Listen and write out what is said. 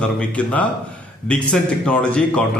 നിർമ്മിക്കുന്ന Dixon technology.